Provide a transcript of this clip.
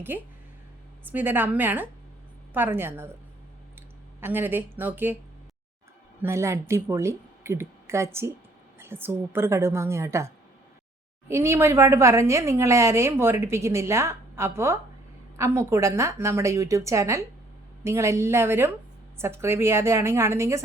എനിക്ക് സ്മിതയുടെ അമ്മയാണ് പറഞ്ഞു തന്നത്. അങ്ങനെ ദേ നോക്കിയേ, നല്ല അടിപൊളി കിടുക്കാച്ചി നല്ല സൂപ്പർ കടുമാങ്ങ കേട്ടോ. ഇനിയും ഒരുപാട് പറഞ്ഞ് നിങ്ങളെ ആരെയും ബോറടിപ്പിക്കുന്നില്ല. അപ്പോൾ അമ്മുക്കൂടെന്ന നമ്മുടെ യൂട്യൂബ് ചാനൽ നിങ്ങളെല്ലാവരും സബ്സ്ക്രൈബ് ചെയ്യാതെയാണെങ്കിൽ കാണുന്നെങ്കിൽ.